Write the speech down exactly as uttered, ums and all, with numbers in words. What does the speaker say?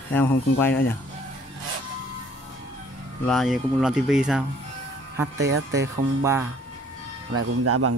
Em không không quay nữa nhỉ. Loa gì cũng loa tivi sao? hát tê ét tê không ba này cũng giá bằng.